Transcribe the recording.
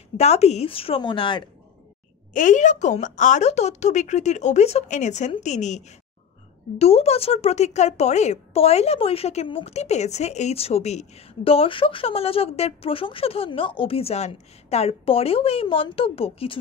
দাবি শ্রমণার। এই রকম আরও তথ্য বিকৃতির অভিযোগ এনেছেন তিনি। 2 বছর প্রতীক্ষার পরে পয়লা বৈশাখে মুক্তি পেয়েছে এই ছবি। দর্শক সমালোচকদের প্রশংসাধন্য অভিযান। তারপরেও এই মন্তব্য কিছু।